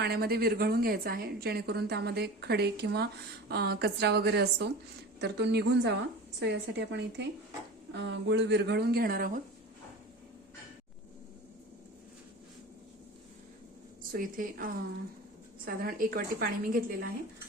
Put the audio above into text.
पाण्यामध्ये विरघळून घ्यायचा आहे, जेणेकरून त्यामध्ये खडे किंवा कचरा वगैरे असतो तर तो निघून जावा. सो यासाठी आपण इथे गूळ विरघळून घेणार आहोत. सो इथे साधारण 1 वाटी पाणी मी घेतलेलं आहे.